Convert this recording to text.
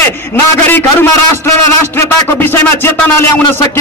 नागरिकहरूमा राष्ट्र र राष्ट्रियताको विषयमा चेतना ल्याउन सकिएन।